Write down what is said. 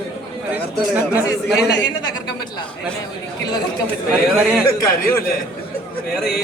എന്നെ തകർക്കാൻ പറ്റില്ല, എന്നെ ഒരിക്കലും തകർക്കാൻ പറ്റില്ല. വേറെ.